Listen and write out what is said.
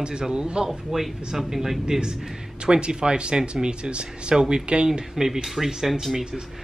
Is a lot of weight for something like this, 25 centimeters. So we've gained maybe 3 centimeters.